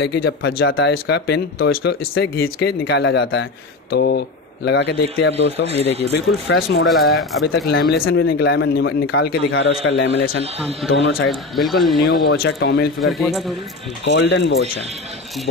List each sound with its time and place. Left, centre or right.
0.0 s speech: left
2.8 s speech: left
6.9 s speech: centre
7.5 s speech: left
8.0 s speech: left
10.9 s speech: left
11.2 s speech: centre
12.0 s speech: left
12.4 s speech: left
13.0 s speech: centre
14.0 s speech: left